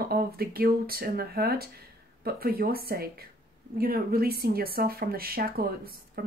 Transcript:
Of the guilt and the hurt, but for your sake, you know, releasing yourself from the shackles,